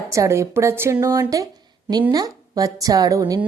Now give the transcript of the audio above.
వచ్చాడు. ఎప్పుడు వచ్చిండు అంటే నిన్న వచ్చాడు. నిన్న.